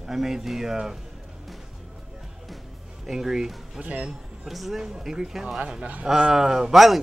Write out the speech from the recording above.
I made the angry... Ken? What is his name? Angry Ken? Oh, I don't know. Violent.